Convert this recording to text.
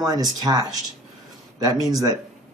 Is cached. That means that